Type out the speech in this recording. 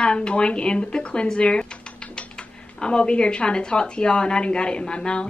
I'm going in with the cleanser. I'm over here trying to talk to y'all and I didn't got it in my mouth.